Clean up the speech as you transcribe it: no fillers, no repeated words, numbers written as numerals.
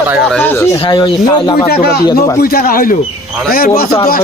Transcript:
হ্যাঁ, ওই কাল আবার দুটো দিয়ে দেবো। 90 টাকা হইলো। এর বছর।